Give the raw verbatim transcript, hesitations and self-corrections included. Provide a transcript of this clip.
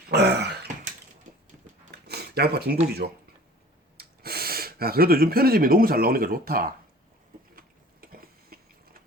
아, 양파 중독이죠. 야, 그래도 요즘 편의점이 너무 잘 나오니까 좋다.